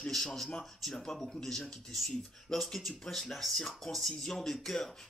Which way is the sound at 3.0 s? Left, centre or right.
Centre.